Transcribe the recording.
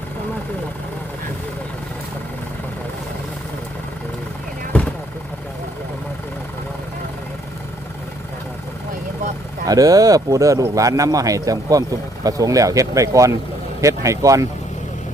เอาเด้อปู่เด้อลูกหลานนำมาให้ตามความประสงค์แล้วเฮ็ดไว้ก่อนเฮ็ดให้ก่อน